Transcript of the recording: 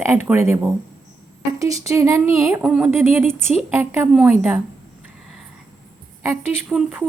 Add করে দেব। একটি strainer নিয়ে ওর মধ্যে দিয়ে দিচ্ছি 1 কাপ ময়দা, 1 স্পুন ফুড।